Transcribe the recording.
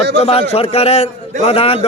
বর্তমান সরকারের প্রধান।